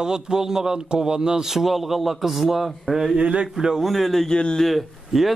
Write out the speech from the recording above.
Завод болмагъан, Къобандан суу алгъанла къызла, элек бла ун элегенле.